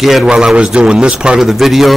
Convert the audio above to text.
Scared while I was doing this part of the video,